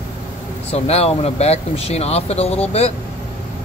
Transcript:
So now I'm going to back the machine off it a little bit.